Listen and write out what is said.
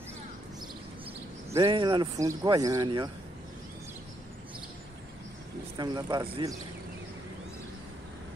Bem lá no fundo, Goiânia, ó. Nós estamos na Basílica.